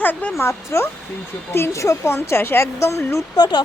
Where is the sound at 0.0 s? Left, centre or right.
Left.